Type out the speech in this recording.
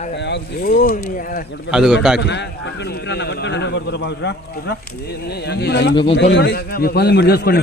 అదిగో కాకి. మీ పనులు మీరు చేసుకోండి.